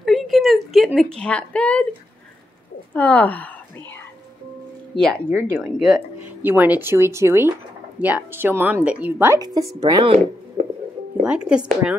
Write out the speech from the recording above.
Are you gonna get in the cat bed? Oh, man. Yeah, you're doing good. You want a chewy chewy? Yeah, show Mom that you like this brown. You like this brown.